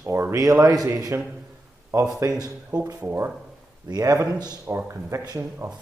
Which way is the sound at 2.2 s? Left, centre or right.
Right.